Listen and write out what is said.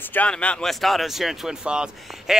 It's John at Mountain West Autos here in Twin Falls. Hey,